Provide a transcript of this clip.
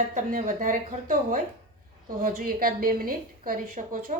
તમને વધારે ખરતો હોય તો હજુ એકાદ 2 મિનિટ કરી શકો છો.